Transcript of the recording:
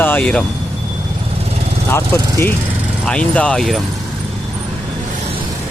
45,000.